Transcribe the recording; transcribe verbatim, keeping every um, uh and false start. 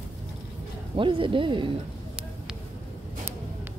What does it do?